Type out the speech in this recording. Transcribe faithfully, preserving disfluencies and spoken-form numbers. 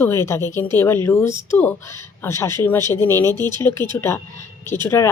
হয়ে থাকে, কিন্তু এবার লুজ তো, আর শাশুড়ি মা সেদিন এনে দিয়েছিল কিছুটা কিছুটা।